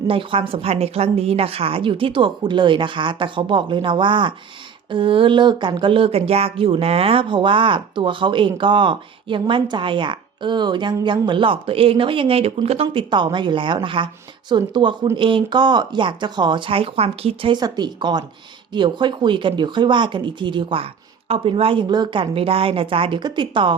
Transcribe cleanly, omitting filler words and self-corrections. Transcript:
ในความสัมพันธ์ในครั้งนี้นะคะ อยู่ที่ตัวคุณเลยนะคะ แต่เขาบอกเลยนะว่า เออเลิกกันก็เลิกกันยากอยู่นะ เพราะว่าตัวเขาเองก็ยังมั่นใจอะ่ะ เออยังเหมือนหลอกตัวเองนะว่ายังไงเดี๋ยวคุณก็ต้องติดต่อมาอยู่แล้วนะคะ ส่วนตัวคุณเองก็อยากจะขอใช้ความคิดใช้สติก่อน เดี๋ยวค่อยคุยกันเดี๋ยวค่อยว่ากันอีกทีดีกว่า เอาเป็นว่ายังเลิกกันไม่ได้นะจ๊ะเดี๋ยวก็ติดต่อ